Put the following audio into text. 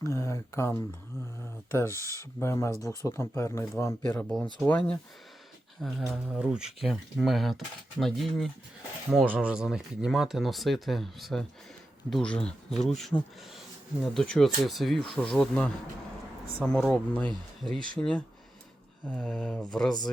CAN теж BMS 200 амперний, 2 ампера балансування. Ручки мега надійні, можна вже за них піднімати, носити, все дуже зручно. До чого це я все вів, що жодне саморобне рішення в рази.